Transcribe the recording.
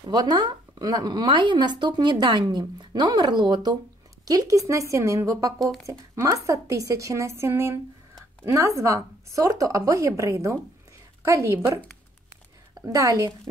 Вона має наступні дані: номер лоту, кількість насінин в упаковці, маса тисячі насінин, назва сорту або гібриду, калібр. Далі.